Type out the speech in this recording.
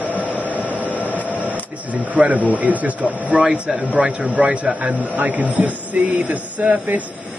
This is incredible. It's just got brighter and brighter and brighter, and I can just see the surface.